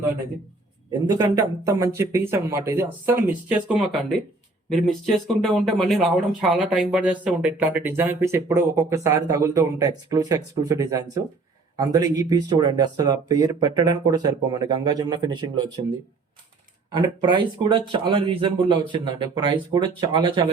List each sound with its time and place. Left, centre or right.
1.0 s speech: centre
16.9 s speech: centre